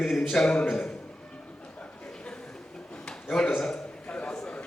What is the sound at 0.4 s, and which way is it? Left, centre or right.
Speech, centre.